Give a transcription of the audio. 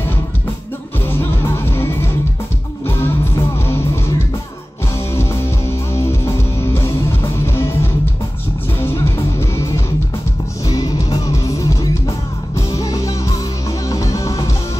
넌 전화해.